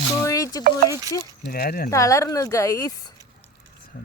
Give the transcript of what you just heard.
കുഴിച്ച് കുഴിച്ച് തളർന്നു ഗൈസ്.